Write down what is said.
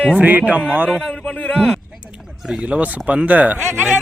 Free ஹிட்டாக மாறும். ஒரு இலவச பந்தை.